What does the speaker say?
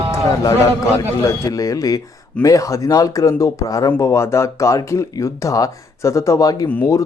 ಉತ್ತರ ಲಡಾಖ್ ಕಾರ್ಗಿಲ್ ಜಿಲ್ಲೆಯಲ್ಲಿ ಮೇ 14ರಂದು ಪ್ರಾರಂಭವಾದ ಕಾರ್ಗಿಲ್ ಯುದ್ಧ ಸತತವಾಗಿ 3.